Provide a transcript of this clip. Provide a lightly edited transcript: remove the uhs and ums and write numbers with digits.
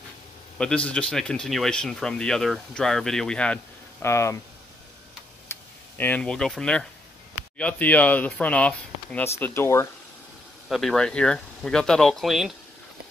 But this is just a continuation from the other dryer video we had. And we'll go from there. We got the front off, and that's the door. That'd be right here. We got that all cleaned.